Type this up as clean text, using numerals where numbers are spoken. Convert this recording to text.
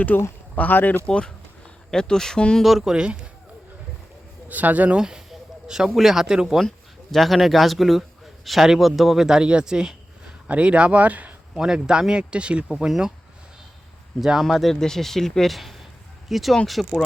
ছোটো পাহাড়ের উপর এত সুন্দর করে সাজানো, সবগুলি হাতের উপর, যেখানে গাছগুলো সারিবদ্ধভাবে দাঁড়িয়ে আছে। আর এই রাবার অনেক দামি একটা শিল্পপণ্য, যা আমাদের দেশের শিল্পের কিছু অংশ পূরণ।